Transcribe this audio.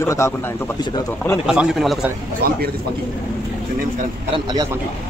కూడా తాగకుండా ఎంతో భక్తి శ్రద్ధలతో ఆ స్వామి చెప్పిన వాళ్ళు ఒకసారి. ఆ స్వామి పేరు వచ్చేసి Funky, name Karan, Karan alias Funky.